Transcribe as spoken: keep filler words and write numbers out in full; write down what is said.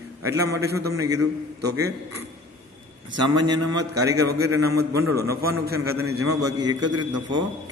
એટલા માટે શું તમને કીધું? તો કે સામાન્ય અનામત, કારીગર વગેરે અનામત ભંડોળો નફા નુકસાન ખાતાની જમા બાકી એકત્રિત નફો.